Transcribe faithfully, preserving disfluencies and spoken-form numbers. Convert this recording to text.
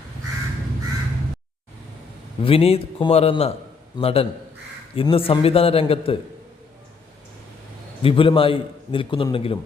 വിനീത് കുമാർ എന്ന നടൻ ഇന്ന് സംവിധാന രംഗത്ത് വിപുലമായി നിൽക്കുന്നുണ്ടെങ്കിലും.